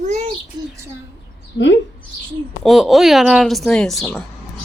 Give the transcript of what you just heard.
Hı? O yararlı değil sana.